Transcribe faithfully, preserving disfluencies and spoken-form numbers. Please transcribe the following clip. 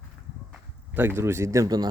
Так, друзі, йдемо до нашого.